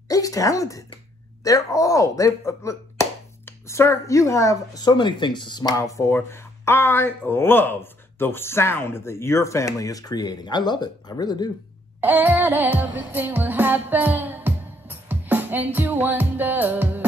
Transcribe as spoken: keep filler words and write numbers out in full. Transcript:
He's talented. They're all, they look, sir, you have so many things to smile for. I love the sound that your family is creating. I love it. I really do. And everything will happen, and you wonder.